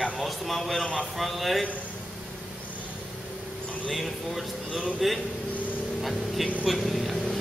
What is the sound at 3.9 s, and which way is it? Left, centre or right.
Speech, centre.